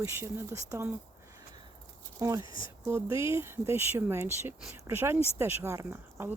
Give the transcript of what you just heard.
Ще не достану. Ось плоди дещо менші. Врожайність теж гарна, але